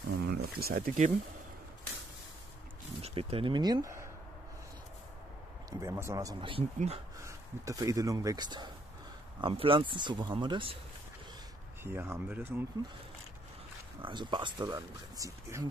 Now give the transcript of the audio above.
Und auf die Seite geben und später eliminieren. Und werden wir es dann also nach hinten mit der Veredelung wächst anpflanzen. So, wo haben wir das? Hier haben wir das unten. Also passt da dann im Prinzip eh schon.